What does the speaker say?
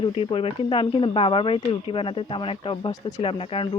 রুটির পরিমাণ। কিন্তু আমি কিন্তু বাবার বাড়িতে রুটি বানাতে তেমন একটা অভ্যস্ত ছিলাম না, কারণ।